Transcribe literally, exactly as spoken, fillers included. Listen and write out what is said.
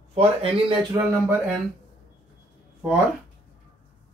For any natural number n, for.